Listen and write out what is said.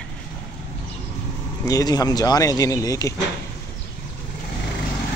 ये जी हम जा रहे हैं जी इन्हें लेके।